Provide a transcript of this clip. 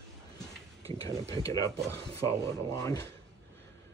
You can kind of pick it up, follow it along.